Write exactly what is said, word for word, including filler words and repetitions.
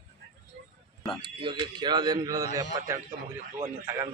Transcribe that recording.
ಇವಾಗ ಕೇಳೋದೇನು ಕೇಳೋದಿಲ್ಲ, ಎಪ್ಪತ್ತೆಂಟಕ್ಕೆ ಮುಗಿದಿತ್ತು ನೀ ತಗೊಂಡು.